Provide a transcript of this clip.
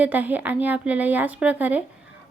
आहे आणि आपल्याला याच प्रकारे.